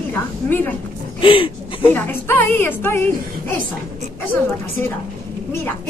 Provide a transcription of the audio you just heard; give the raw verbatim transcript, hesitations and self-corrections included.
Mira, mira, mira, está ahí, está ahí. Esa, esa es la casera. Mira.